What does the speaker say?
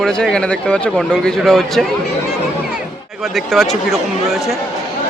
করেছে, এখানে দেখতে পাচ্ছ গন্ডগোল কিছুটা হচ্ছে। একবার দেখতে পাচ্ছ কীরকম রয়েছে।